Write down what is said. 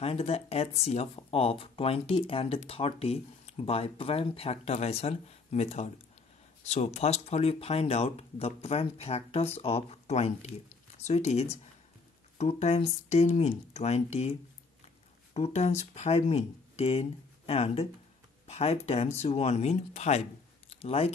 Find the HCF of 20 and 30 by prime factorization method. So first of all we find out the prime factors of 20. So it is 2 times 10 mean 20, 2 times 5 mean 10, and 5 times 1 mean 5. Like